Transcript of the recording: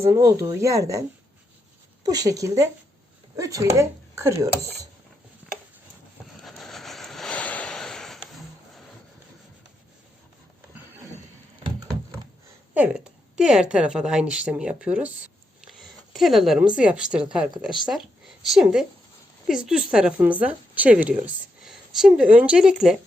Olduğu yerden bu şekilde ütüyle kırıyoruz. Evet, diğer tarafa da aynı işlemi yapıyoruz. Telalarımızı yapıştırdık arkadaşlar. Şimdi biz düz tarafımıza çeviriyoruz. Şimdi öncelikle